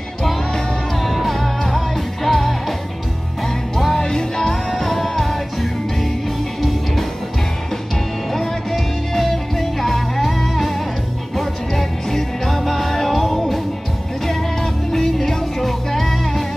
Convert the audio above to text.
Why you cry and why you lie to me? Well, I gave you everything I had, but you left me sitting on my own. Did you have to leave me oh so bad?